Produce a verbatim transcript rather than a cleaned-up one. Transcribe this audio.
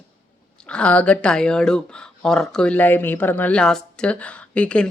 ആകെ ടയേർഡും ഉറക്കമില്ലായ്മ. ഈ പറഞ്ഞ പോലെ ലാസ്റ്റ് വീക്ക്.